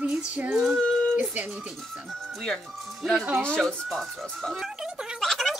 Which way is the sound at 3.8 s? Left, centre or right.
Centre.